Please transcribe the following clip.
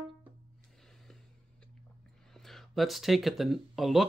Let's take a look